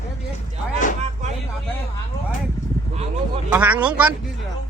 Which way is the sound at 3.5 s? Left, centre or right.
Centre.